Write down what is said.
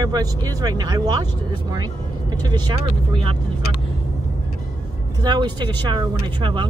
Airbrush is right now. I washed it this morning. I took a shower before we hopped in the car. Because I always take a shower when I travel. I don't